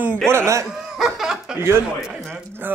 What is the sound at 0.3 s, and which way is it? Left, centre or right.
Speech, right.